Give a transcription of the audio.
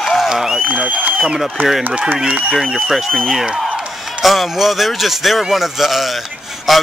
You know, coming up here and recruiting you during your freshman year? Well, they were one of the.